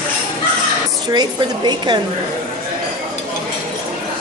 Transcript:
Straight for the bacon.